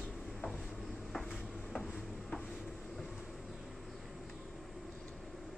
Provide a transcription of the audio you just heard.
(no speech)